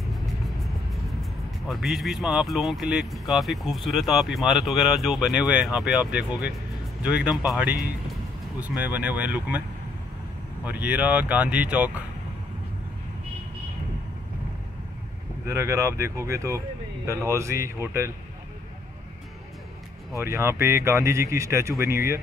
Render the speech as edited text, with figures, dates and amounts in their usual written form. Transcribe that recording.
और बीच बीच में आप लोगों के लिए काफ़ी खूबसूरत आप इमारत वगैरह जो बने हुए हैं यहाँ पे आप देखोगे, जो एकदम पहाड़ी उसमें बने हुए हैं लुक में। और ये रहा गांधी चौक। इधर अगर आप देखोगे तो डलहौजी होटल, और यहाँ पे गांधी जी की स्टैचू बनी हुई है।